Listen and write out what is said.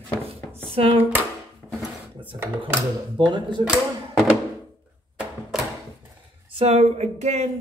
So let's have a look under the bonnet, as it were. So again,